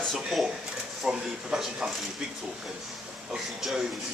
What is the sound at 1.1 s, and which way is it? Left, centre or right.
Speech, centre.